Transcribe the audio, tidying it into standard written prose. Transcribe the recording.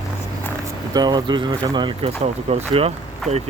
Вітаю вас, друзі, на каналі Красавто Карсуя.